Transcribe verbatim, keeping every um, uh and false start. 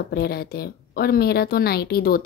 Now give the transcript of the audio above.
कपड़े रहते हैं और मेरा तो नाइटी दो।